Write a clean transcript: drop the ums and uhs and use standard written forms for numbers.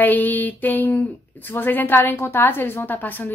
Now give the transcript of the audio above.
Aí tem, se vocês entrarem em contato, eles vão estar passando.